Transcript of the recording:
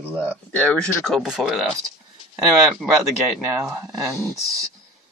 Left. Yeah, we should have called before we left. Anyway, we're at the gate now, and